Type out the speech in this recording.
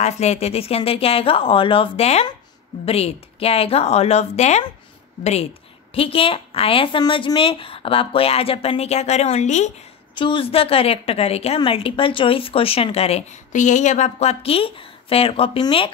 लेते हैं। तो इसके अंदर क्या आएगा? All of them breathe. क्या आएगा? All of them breathe. ठीक है, आया समझ में? अब आपको आज अपन ने क्या करें, only choose the correct करें, क्या multiple choice question करें। तो यही अब आपको आपकी फेयर कॉपी में।